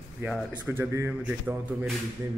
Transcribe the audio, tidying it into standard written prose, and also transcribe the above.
यार इसको जब भी मैं देखता हूँ तो मेरे जितने भी।